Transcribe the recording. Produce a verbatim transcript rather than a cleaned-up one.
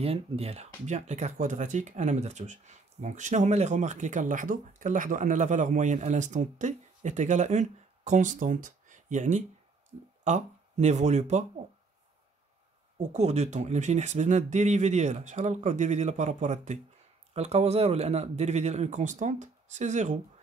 ديالها. Bien, l'écart quadratique أنا ما درتوش. Donc شنو هما les remarques اللي كنلاحظوا؟ كنلاحظوا ان la valeur moyenne à l'instant t est égale à une constante، يعني A n'évolue pas au cours du temps. الا مشينا حسبنا ال dérivée ديالها، شحال نلقاو ال dérivée ديالها par rapport à t؟ نلقاو zéro، لأن ال dérivée ديال une constante, c'est zéro.